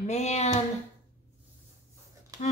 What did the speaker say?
Man.